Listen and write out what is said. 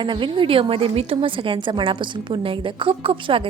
नवीन व्हिडिओमध्ये मी तुम्हा सगळ्यांचं मनापासून पुन्हा एकदा खूप खूप स्वागत.